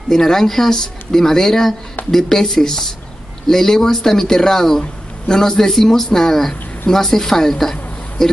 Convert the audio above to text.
De naranjas, de madera, de peces. La elevo hasta mi terrado. No nos decimos nada, no hace falta. El